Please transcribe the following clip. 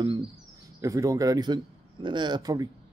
If we don't get anything, then I probably.